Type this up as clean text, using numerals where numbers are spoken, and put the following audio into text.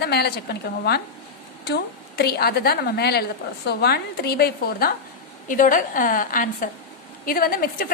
மேலே செக் பண்ணிக்கோங்க. 1 2 3 அதை தான் நம்ம மேலே எழுத போகிறோம். ஸோ 1 3/4 தான் இதோட ஆன்சர். இது வந்து மிக்ஸ்டு.